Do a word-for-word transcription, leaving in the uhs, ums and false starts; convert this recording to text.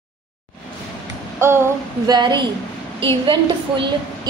A very eventful.